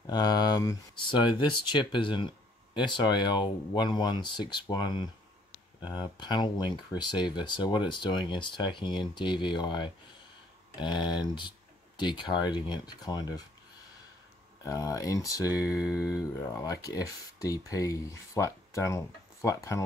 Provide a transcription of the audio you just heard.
So this chip is an SIL1161 panel link receiver. So what it's doing is taking in DVI and decoding it kind of into like FDP flat panel.